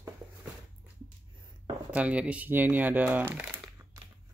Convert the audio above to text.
Kita lihat isinya, ini ada.